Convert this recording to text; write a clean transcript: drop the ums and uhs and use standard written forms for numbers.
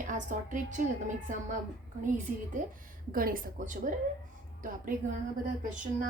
આ short trick છે જે તમે એક્ઝામમાં ઘણી ઇઝી રીતે ગણી શકો છો, બરાબર? તો આપણે ઘણા બધા ક્વેશ્ચનના.